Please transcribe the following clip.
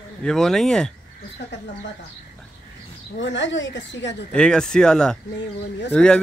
ये वो नहीं है, उसका कद लंबा था वो ना, जो 180 का जो था। 180 वाला। नहीं वो नहीं है।